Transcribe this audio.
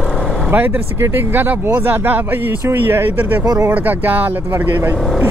भाई इधर स्केटिंग का ना बहुत ज़्यादा भाई इशू ही है। इधर देखो रोड का क्या हालत बन गई भाई।